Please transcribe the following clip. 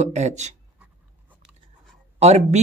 और B।